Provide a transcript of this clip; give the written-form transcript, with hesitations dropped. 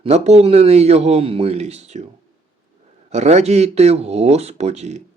наповнений Його милістю. Радійте в Господі.